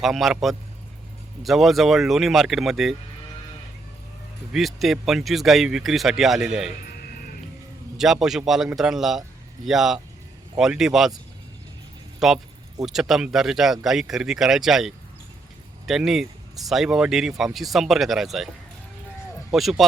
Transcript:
फार्ममार्फत जवळजवळ लोणी मार्केटमध्ये 20 ते 25 गायी विक्रीसाठी आलेले आहे. ज्या पशुपालक मित्रांना या क्वालिटीबाज टॉप उच्चतम दर्जाच्या गायी खरेदी करायच्या आहे, त्यांनी साईबाबा डेअरी फार्मशी संपर्क करायचा आहे. पशुपालक.